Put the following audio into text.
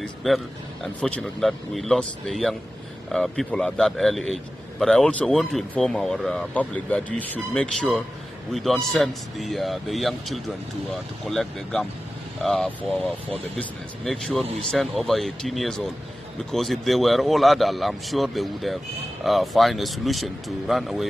It's very unfortunate that we lost the young people at that early age. But I also want to inform our public that you should make sure we don't send the young children to collect the gum for the business. Make sure we send over 18 years old, because if they were all adult, I'm sure they would have find a solution to run away.